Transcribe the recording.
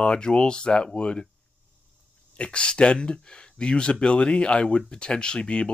Modules that would extend the usability. I would potentially be able